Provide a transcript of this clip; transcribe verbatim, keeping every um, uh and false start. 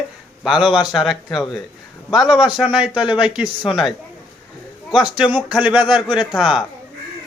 ভালোবাসা রাখতে হবে। ভালোবাসা নাই তাহলে ভাই কিচ্ছু নাই, কষ্টে মুখ খালি বেজার করে থাক।